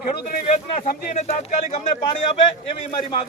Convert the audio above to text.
ખેડૂતોની વેદના સમજીને તાત્કાલિક અમને પાણી આપે એવી મારી માંગણી.